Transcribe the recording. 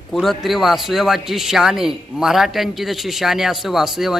कुठंतरी वासुदेवाची शान आहे, मराठ्यांची जशी शान आहे असं वासुदेवांची.